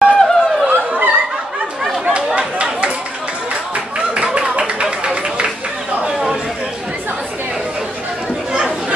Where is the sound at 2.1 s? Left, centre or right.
Right.